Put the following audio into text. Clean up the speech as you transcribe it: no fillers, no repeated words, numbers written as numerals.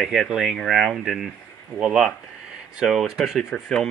I had laying around, and voila. So especially for film.